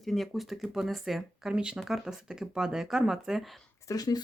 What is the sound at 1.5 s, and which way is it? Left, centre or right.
Speech, centre.